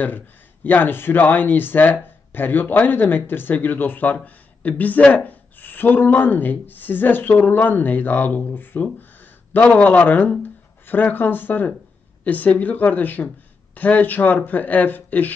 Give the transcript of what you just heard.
Yani süre aynı ise periyot aynı demektir sevgili dostlar. Bize sorulan ne? Size sorulan ne daha doğrusu? Dalgaların frekansları. Sevgili kardeşim, T çarpı F eşittir.